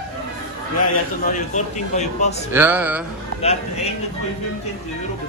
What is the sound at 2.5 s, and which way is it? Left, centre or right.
Speech, centre.